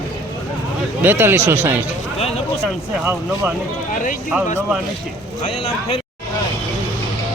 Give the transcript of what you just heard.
4260. છે, હાવ નવા નથી, હાવ નવા નથી.